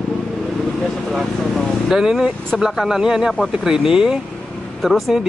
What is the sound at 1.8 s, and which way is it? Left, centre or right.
Speech, centre.